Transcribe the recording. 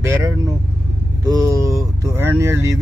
Better, no, to earn your living.